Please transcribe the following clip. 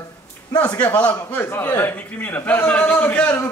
Não, você quer falar alguma coisa? Fala, vai, me incrimina. Pera, não quero, não.